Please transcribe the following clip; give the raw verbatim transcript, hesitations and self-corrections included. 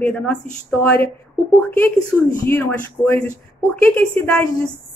Da nossa história, o porquê que surgiram as coisas, por que que as cidades de